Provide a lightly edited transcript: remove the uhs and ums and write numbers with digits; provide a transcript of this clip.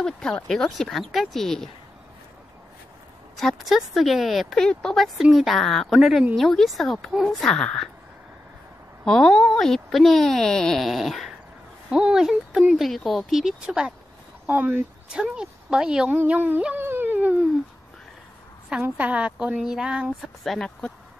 부터 7시 반까지 잡초 속에 풀 뽑았습니다. 오늘은 여기서 봉사. 오, 이쁘네. 오, 핸드폰 들고 비비추밭 엄청 예뻐. 용용용. 상사꽃이랑 석산화꽃.